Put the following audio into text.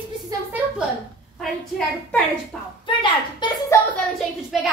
Precisamos ter um plano para tirar o Perna de Pau. Verdade, precisamos dar um jeito de pegar.